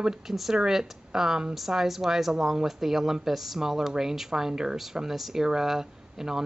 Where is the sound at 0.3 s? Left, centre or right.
Centre.